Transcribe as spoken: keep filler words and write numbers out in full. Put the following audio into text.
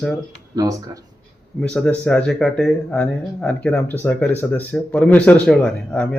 Sir. नमस्कार. मी सदस्य अजय काटे आणि आणखीन आमचे सहकारी सदस्य परमेश्वर शेळवाने आम्ही.